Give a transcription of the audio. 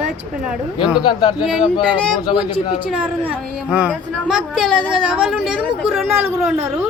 చచ్చిపోయినాడు. ఎందుకంత అర్జెంటుగా వెంటనే పూడ్చిపించినారు. మాకు తెలియదు కదా, వాళ్ళు ఉండేది ముగ్గురు నలుగురు ఉన్నారు.